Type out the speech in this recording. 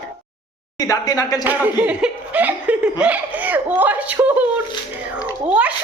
দাঁত দিয়ে নারকেল ছাড়া কি? অসুর।